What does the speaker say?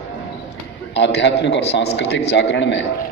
आध्यात्मिक और सांस्कृतिक जागरण में।